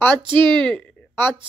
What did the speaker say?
Achir.